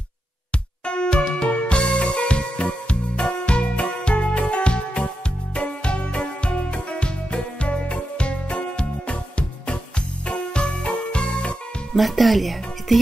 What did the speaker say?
Наталья, это